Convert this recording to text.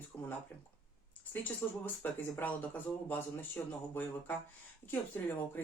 Напрямку. Слідчі служби безпеки зібрали доказову базу на ще одного бойовика, який обстрілював.